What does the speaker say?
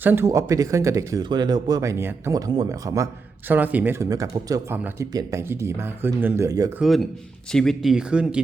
ชั้น Two of Pentacles กับเด็กถือถ้วยและ Lover ใบนี้ทั้งหมดทั้งมวลหมายความว่าชาวราศีเมถุนมีโอกาสพบเจอความรักที่เปลี่ยนแปลงที่ดีมากขึ้นเงินเหลือเยอะขึ้น ชีวิตดีขึ้นกิน